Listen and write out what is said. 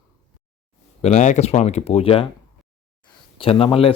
వినాయక స్వామికి పూజ, చెన్నమల్లే.